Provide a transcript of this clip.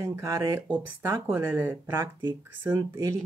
În care obstacolele, practic, sunt eliminate.